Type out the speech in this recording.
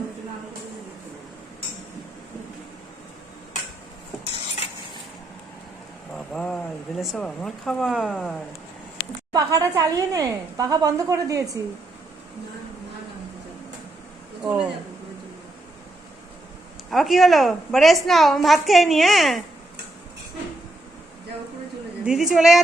বাবা, এগুলো সব আমার খাবার। পাখাটা চালিয়ে নে, পাখা বন্ধ করে দিয়েছি। ও আবার কি হলো? রেস্ট নাও, আমি ভাত খেয়ে নি। হ্যাঁ, দিদি চলে।